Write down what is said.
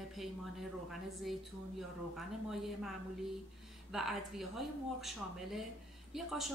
پیمانه روغن زیتون یا روغن مایع معمولی و ادویه های مرغ شامل یک قاشق.